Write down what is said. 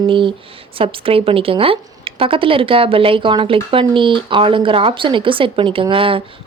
பண்ணி சப்ஸ்கிரைப் பண்ணிக்கோங்க. பக்கத்தில் இருக்க பெல் ஐக்கானை கிளிக் பண்ணி ஆளுங்கிற ஆப்ஷனுக்கு செட் பண்ணிக்கோங்க.